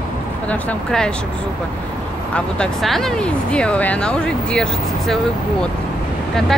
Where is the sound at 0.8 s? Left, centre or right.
Centre.